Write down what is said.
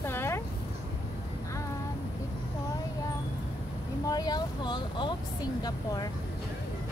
Victoria Memorial Hall of Singapore.